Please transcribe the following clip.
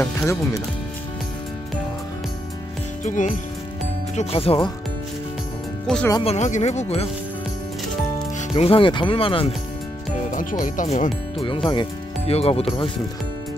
다녀봅니다. 조금 그쪽 가서 꽃을 한번 확인해 보고요. 영상에 담을 만한 난초가 있다면 또 영상에 이어가 보도록 하겠습니다.